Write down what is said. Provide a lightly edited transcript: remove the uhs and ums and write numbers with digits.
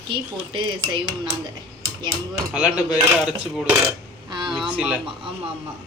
போட்டு செய்வோம் நாங்கள் எங்கள் ஊர். மல்லாட்டை பயிரை அரைச்சி போடுங்க. ஆமாம் ஆமாம் ஆமாம் ஆமாம்.